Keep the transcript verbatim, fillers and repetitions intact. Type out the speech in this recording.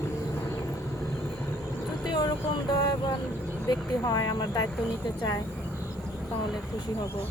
যদি ওরকম দয়াবান ব্যক্তি হয়, আমার দায়িত্ব নিতে চায়, তাহলে খুশি হব।